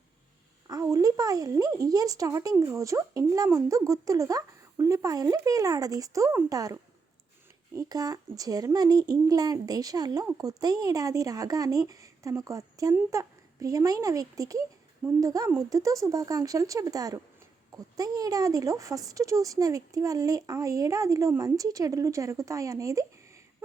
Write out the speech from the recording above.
ఆ ఉల్లిపాయల్ని year starting రోజు ఇండ్ల ముందు గుత్తులుగా ఉల్లిపాయల్ని వేలాడదీస్తూ ఉంటారు. ఇక జర్మనీ, ఇంగ్లాండ్ దేశాల్లో కొత్త ఏడాది రాగానే తమకు అత్యంత ప్రియమైన వ్యక్తికి ముందుగా ముద్దుతో శుభాకాంక్షలు చెబుతారు. కొత్త ఏడాదిలో ఫస్ట్ చూసిన వ్యక్తి వల్లే ఆ ఏడాదిలో మంచి చెడులు జరుగుతాయనేది.